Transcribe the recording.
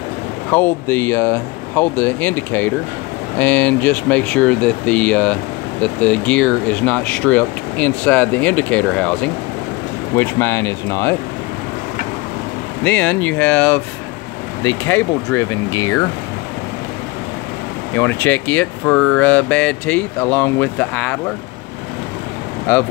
Hold the indicator and just make sure that the gear is not stripped inside the indicator housing, which mine is not. Then you have the cable driven gear. You want to check it for bad teeth along with the idler, of